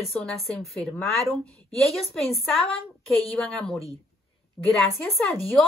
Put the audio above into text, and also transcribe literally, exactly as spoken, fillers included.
Personas se enfermaron y ellos pensaban que iban a morir. Gracias a Dios.